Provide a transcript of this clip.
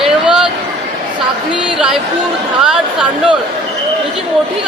केळवद, साखळी, रायपूर, धाड, चांडोळ ही जी मोठी.